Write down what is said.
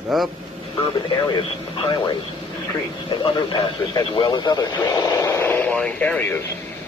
Up. Urban areas, highways, streets, and underpasses, as well as other drainage and low-lying areas.